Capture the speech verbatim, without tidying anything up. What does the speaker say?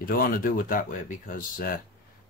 You don't want to do it that way because uh,